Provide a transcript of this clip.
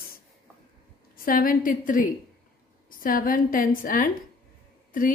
73, 7 tens and 3.